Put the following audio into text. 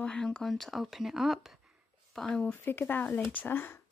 How I'm going to open it up, but I will figure that out later.